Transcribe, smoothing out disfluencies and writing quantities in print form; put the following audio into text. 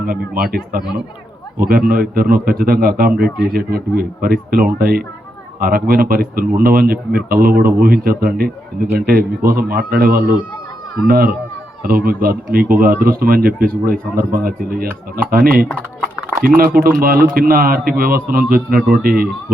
మీకు మాటిస్తాను. ఒకరినో ఇద్దరినో ఖచ్చితంగా అకామిడేట్ చేసేటువంటి పరిస్థితులు ఉంటాయి. ఆ రకమైన పరిస్థితులు ఉండవని చెప్పి మీరు కళ్ళు కూడా ఊహించొద్దండి. ఎందుకంటే మీకోసం మాట్లాడే వాళ్ళు ఉన్నారు. అదొక మీకు ఒక అదృష్టం అని చెప్పేసి కూడా ఈ సందర్భంగా తెలియజేస్తాను. కానీ చిన్న కుటుంబాలు, చిన్న ఆర్థిక వ్యవస్థ నుంచి వచ్చినటువంటి.